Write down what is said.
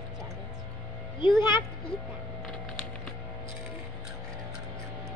Challenge. You have to eat that.